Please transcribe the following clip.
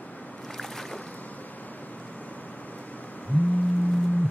(no speech)